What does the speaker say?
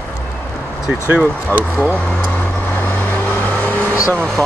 2204 75.